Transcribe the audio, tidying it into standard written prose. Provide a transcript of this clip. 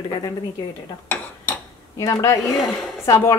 എടുക്കാം. അതുകൊണ്ട് നീക്കി വെക്കട്ടെ കേട്ടോ. ഈ നമ്മുടെ ഈ സബോള.